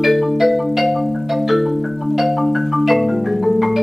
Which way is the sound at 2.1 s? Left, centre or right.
Centre.